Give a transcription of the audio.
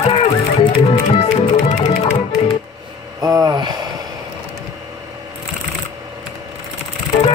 ベテルギウスの。ああ。